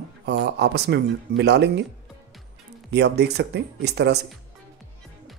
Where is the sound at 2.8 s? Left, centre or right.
Right.